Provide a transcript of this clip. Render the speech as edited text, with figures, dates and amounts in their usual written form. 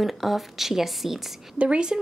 Of chia seeds. The reason